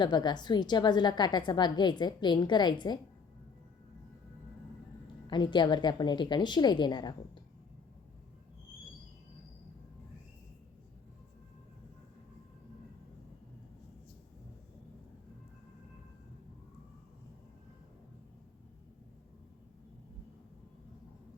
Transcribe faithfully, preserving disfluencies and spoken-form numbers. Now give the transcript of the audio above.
बघा, सुईच्या बाजूला काटाचा भाग घ्यायचा आहे, प्लेन करायचं आहे आणि त्यावरती आपण या ठिकाणी शिलाई देणार आहोत.